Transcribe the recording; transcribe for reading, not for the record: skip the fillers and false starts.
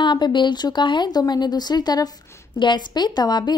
यहाँ पे बेल चुका है तो मैंने दूसरी तरफ गैस पे तवा भी।